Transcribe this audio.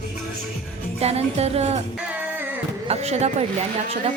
त्यानंतर अक्षदा पडल्या आणि अक्षदा.